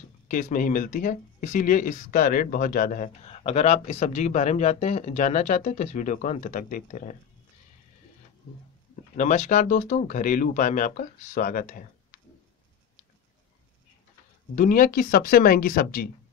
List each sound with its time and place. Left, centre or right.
0.3 s speech: left
9.1 s speech: left
14.5 s speech: left